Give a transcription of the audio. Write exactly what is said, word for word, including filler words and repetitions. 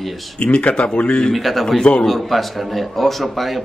Η μη καταβολή, Η μη καταβολή του δώρου. του δώρου Πάσχα, ναι. Όσο πάει.